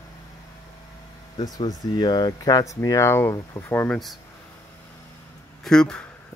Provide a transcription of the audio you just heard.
This was the cat's meow of a performance coupe.